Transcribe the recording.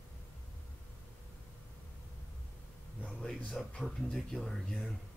Now legs up perpendicular again.